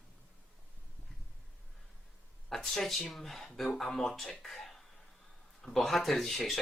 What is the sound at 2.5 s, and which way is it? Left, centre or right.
Speech, centre.